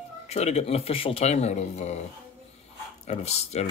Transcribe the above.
Try to get an official time out of